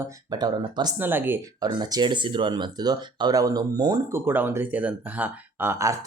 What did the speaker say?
But ಅವರನ್ನು personal ಆಗಿ ಅವರನ್ನು ಛೇಡಿಸಿದ್ರು ಅನ್ನುವಂಥದ್ದು. ಅವರ ಒಂದು ಮೌನಕ್ಕೂ ಕೂಡ ಒಂದು ರೀತಿಯಾದಂತಹ ಅರ್ಥ.